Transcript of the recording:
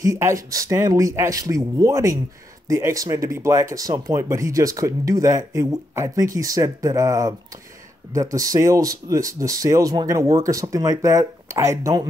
Stan Lee actually wanting the X-Men to be black at some point, but he just couldn't do that. I think he said that the sales weren't going to work or something like that. I don't